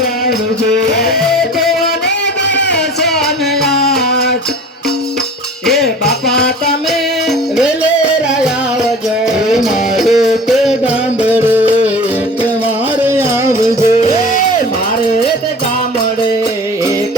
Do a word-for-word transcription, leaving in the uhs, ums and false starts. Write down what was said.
આવજો. એ દેવાને દર્શન આજ. એ બાપા, તમે વેલેરા આવજો. મારે તે ગામડે એક વાર આવજો. એ મારે તે ગામડે.